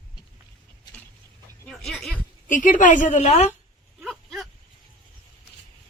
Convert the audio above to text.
Ticket पाहिजे तुला?